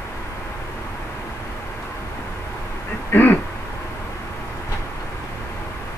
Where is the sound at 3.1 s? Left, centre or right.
Left.